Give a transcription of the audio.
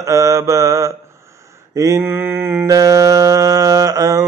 مآبا. إنا.